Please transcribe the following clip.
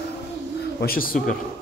Вообще супер.